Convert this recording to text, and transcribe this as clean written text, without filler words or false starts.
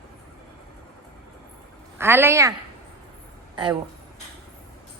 હાલ અહીંયા આવ્યો.